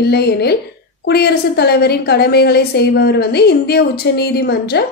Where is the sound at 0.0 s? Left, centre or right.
Left.